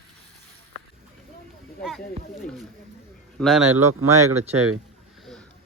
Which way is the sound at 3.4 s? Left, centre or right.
Centre.